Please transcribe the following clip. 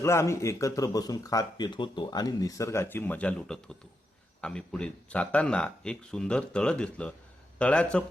सगळं आम्ही एकत्र बसून खात पित होतो आणि निसर्गाची मजा लुटत होतो. आम्ही पुढे जाताना एक सुंदर तळं दिसलं. तळ्याचं.